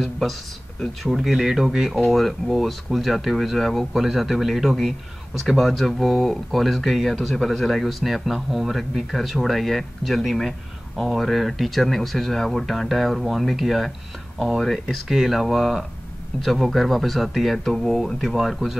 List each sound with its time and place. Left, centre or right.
1.0 s speech: centre
4.0 s speech: centre